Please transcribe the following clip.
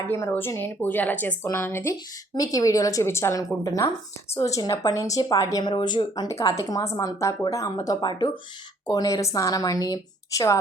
పాడ్యం రోజు నేను పూజ ఎలా చేసుకున్నాను అనేది మీకు ఈ వీడియోలో చూపించాలనుకుంటున్నా. సో చిన్నప్పటి నుంచి పాడ్యం రోజు అంటే కార్తీక మాసం అంతా కూడా అమ్మతో పాటు కోనేరు స్నానం అని, శివ.